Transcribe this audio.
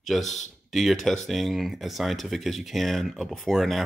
Just do your testing as scientific as you can, a before and after.